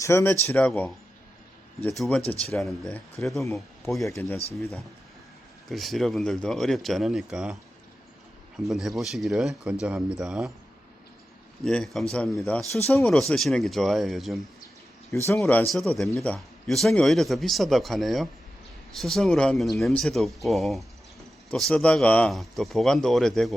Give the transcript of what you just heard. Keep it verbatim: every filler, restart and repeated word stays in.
처음에 칠하고 이제 두 번째 칠하는데 그래도 뭐 보기가 괜찮습니다. 그래서 여러분들도 어렵지 않으니까 한번 해보시기를 권장합니다. 예, 감사합니다. 수성으로 쓰시는 게 좋아요. 요즘 유성으로 안 써도 됩니다. 유성이 오히려 더 비싸다고 하네요. 수성으로 하면 냄새도 없고 또 쓰다가 또 보관도 오래되고.